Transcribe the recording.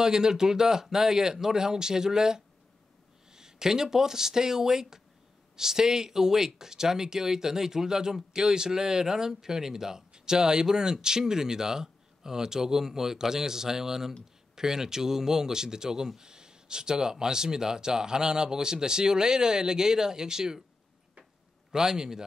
늘 둘 다 나에게 노래 한 곡씩 해줄래? Can you both stay awake? Stay awake. 잠이 깨어있다. 너희 둘 다 좀 깨어있을래? 라는 표현입니다. 자, 이번에는 친밀입니다. 조금 뭐 가정에서 사용하는 표현을 쭉 모은 것인데 조금 숫자가 많습니다. 자, 하나하나 보겠습니다. See you later, alligator. 역시 rhyme입니다.